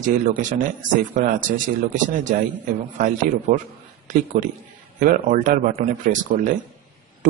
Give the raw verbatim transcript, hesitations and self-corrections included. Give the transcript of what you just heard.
যে লোকেশনে সেভ করা আছে সেই লোকেশনে যাই এবং ফাইলটির ওপর ক্লিক করি। এবার অল্টার বাটনে প্রেস করলে।